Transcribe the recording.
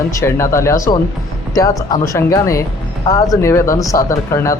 छेडण्यात आले असून त्याच अनुषंगाने आज निवेदन सादर करण्यात.